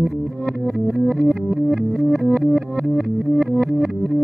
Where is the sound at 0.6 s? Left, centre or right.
Centre.